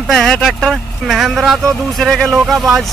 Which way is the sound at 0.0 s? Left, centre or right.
Centre.